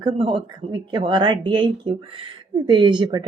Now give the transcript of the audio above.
നോക്കാം, മിക്കവാറും അടിയായിരിക്കും ദേഷ്യപ്പെട്ട.